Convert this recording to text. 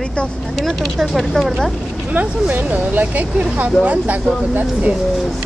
A ti no te gusta el cuerito, ¿verdad? Más o menos. Like I could have one taco, but that's it.